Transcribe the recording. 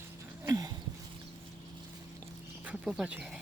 풀 뽑아줘야 돼.